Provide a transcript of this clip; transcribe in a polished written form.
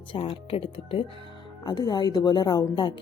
Chart എടുത്തിട്ട് അത് ഇതുപോലെ റൗണ്ടാക്കി.